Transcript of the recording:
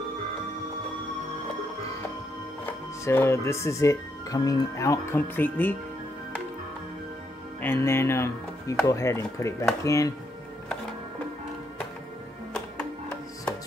So this is it coming out completely. And then you go ahead and put it back in. So it's